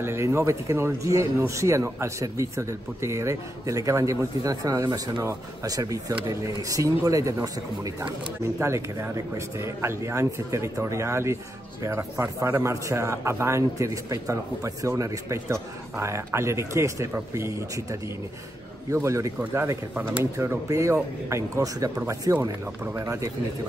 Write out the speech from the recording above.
Le nuove tecnologie non siano al servizio del potere, delle grandi multinazionali, ma siano al servizio delle singole e delle nostre comunità. È fondamentale creare queste alleanze territoriali per far fare marcia avanti rispetto all'occupazione, rispetto alle richieste dei propri cittadini. Io voglio ricordare che il Parlamento europeo è in corso di approvazione, lo approverà definitivamente.